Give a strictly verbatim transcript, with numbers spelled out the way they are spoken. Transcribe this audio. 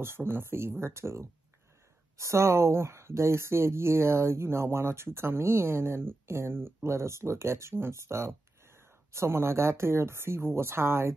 Was from the fever too. So they said, yeah, you know, why don't you come in and, and let us look at you and stuff. So when I got there, the fever was high.